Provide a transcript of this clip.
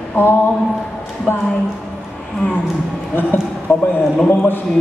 All by hand. All by hand, no more machine.